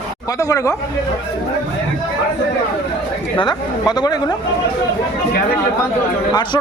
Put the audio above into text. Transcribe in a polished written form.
কত করে গো দাদা, কত করে এগুলো? 800।